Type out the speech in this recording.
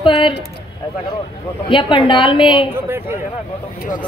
पर या पंडाल में।